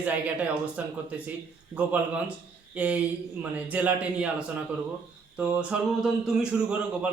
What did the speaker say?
জায়গাটায় অবস্থান করতেছি গোপালগঞ্জ, এই মানে জেলাটি নিয়ে আলোচনা করব। তো সর্বপ্রথম তুমি শুরু করো।